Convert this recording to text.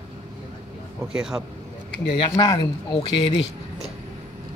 โอเคครับ อย่ายักหน้าหนึ่งโอเคดิ